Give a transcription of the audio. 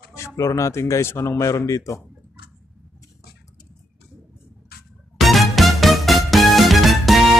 Explore natin guys kung anong mayroon dito.